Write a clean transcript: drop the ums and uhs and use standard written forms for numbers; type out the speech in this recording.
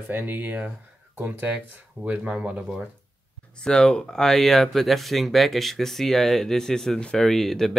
Any contact with my motherboard. So I put everything back. As you can see, this isn't very the